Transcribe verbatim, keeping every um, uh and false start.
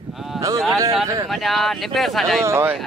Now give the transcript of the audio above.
चार साल मना निबे साल। होय।